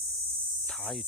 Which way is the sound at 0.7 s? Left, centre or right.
Centre.